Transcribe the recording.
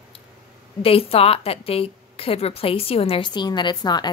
They thought that they could replace you, and they're seeing that it's not